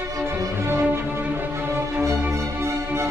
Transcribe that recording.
(no speech)